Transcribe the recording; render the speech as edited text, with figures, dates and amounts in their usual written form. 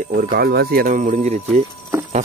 ஒரு கால்வாசி இடம் முடிஞ்சிருச்சு.